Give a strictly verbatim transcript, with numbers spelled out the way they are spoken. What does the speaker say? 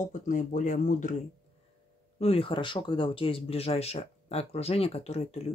Опытные, более мудры. Ну или хорошо, когда у тебя есть ближайшее окружение, которое ты любишь.